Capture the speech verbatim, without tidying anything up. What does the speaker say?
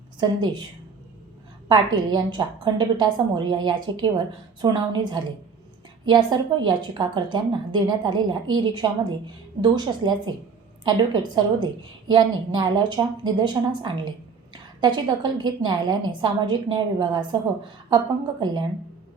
संदेश पाटील यांच्या खंडपीठासमोर या याचिकेवर सुनावणी झाली. या सर्व याचिकाकर्त्यांना देण्यात आलेल्या ई-रिक्षामध्ये दोष असल्याचे ॲडव्होकेट सरोदे यांनी न्यायालयाच्या निदर्शनास आणले. त्याची दखल घेत न्यायालयाने सामाजिक न्याय विभागासह अपंग कल्याण.